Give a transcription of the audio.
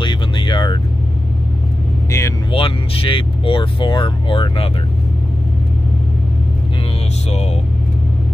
Leaving the yard in one shape or form or another. So.